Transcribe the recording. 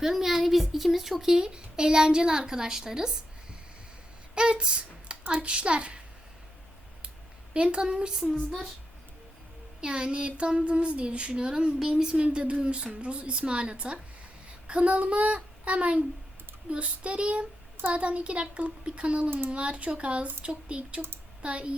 Yani biz ikimiz çok iyi eğlenceli arkadaşlarız. Evet arkadaşlar. Beni tanımışsınızdır. Yani tanıdınız diye düşünüyorum. Benim ismimi de duymuşsunuzdur. İsmail Ata. Kanalımı hemen göstereyim. Zaten 2 dakikalık bir kanalım var. Çok az, çok değil, çok daha iyi.